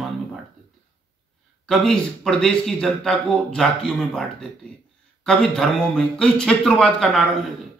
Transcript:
में बांट देते हैं, कभी इस प्रदेश की जनता को जातियों में बांट देते हैं, कभी धर्मों में, कई क्षेत्रवाद का नारा ले लेते।